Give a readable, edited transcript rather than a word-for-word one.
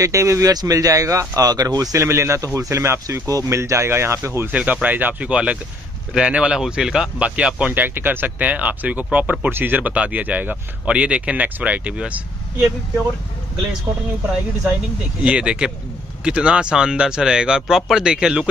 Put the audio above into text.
भी व्यूअर्स मिल जाएगा। अगर होलसेल में लेना तो होलसेल में आप सभी को मिल जाएगा। यहाँ पे होलसेल का प्राइस आप सभी को अलग रहने वाला होलसेल का। बाकी आप कांटेक्ट कर सकते हैं, आप सभी को प्रॉपर प्रोसीजर बता दिया जाएगा। और ये देखें next variety viewers, ये भी pure glace cotton के ऊपर आएगी। डिजाइनिंग देखिए सर ये देखें कितना शानदार सा रहेगा। प्रॉपर देखें लुक।